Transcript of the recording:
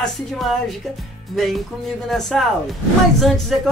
De mágica, vem comigo nessa aula. Mas antes, é claro,